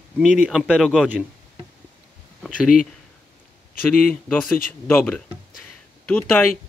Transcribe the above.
Miliamperogodzin, czyli dosyć dobry. Tutaj.